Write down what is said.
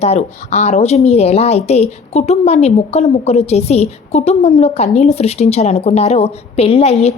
ఆ రోజు మీరు ఎలా అయితే కుటుంబాన్ని ముక్కలు ముక్కలు చేసి కుటుంబంలో కన్నీళ్లు సృష్టించాలనుకున్నారో, పెళ్ళయి.